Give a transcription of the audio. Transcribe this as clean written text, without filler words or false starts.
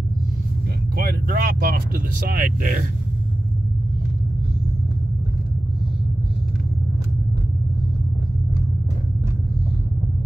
Got quite a drop off to the side there.